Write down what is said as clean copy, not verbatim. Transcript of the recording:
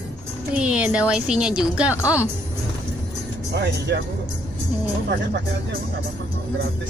Iya, ada wifi-nya juga, Om. Oh iya, Bu. Pakai aja, Bu, nggak apa-apa kok, gratis.